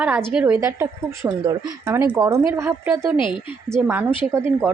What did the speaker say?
আর আজকের ওয়েদারটা খুব সুন্দর, মানে গরমের ভাবটা তো নেই যে মানুষ একদিন।